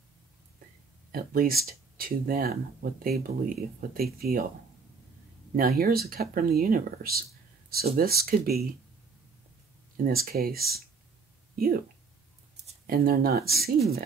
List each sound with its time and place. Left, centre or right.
1.1 s speech: right
5.6 s speech: right
10.0 s speech: right
12.8 s speech: right